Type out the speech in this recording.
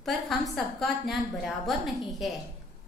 पर हम सबका ज्ञान बराबर नहीं है.